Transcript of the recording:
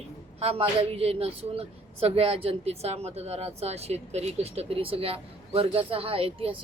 हा माझा विजय नसून सगळ्या जनतेचा, मतदाराचा, शेतकरी, कष्टकरी सगळ्या वर्गाचा हा ऐतिहासिक.